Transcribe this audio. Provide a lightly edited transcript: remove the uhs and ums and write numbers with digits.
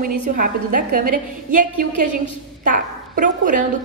O início rápido da câmera e aqui o que a gente tá procurando.